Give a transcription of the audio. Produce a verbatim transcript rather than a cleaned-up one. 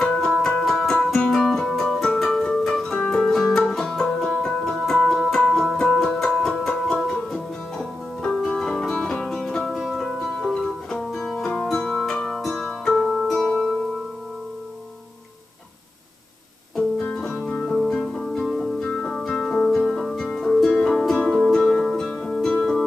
(no speech)